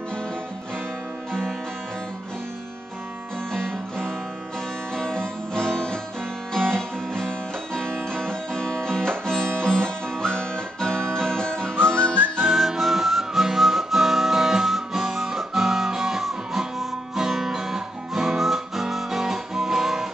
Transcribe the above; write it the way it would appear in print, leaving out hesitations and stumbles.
(no speech)